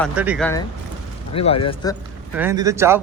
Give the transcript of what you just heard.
शांत ठिकाण आहे आणि भारी असतं. आणि तिथे चहा.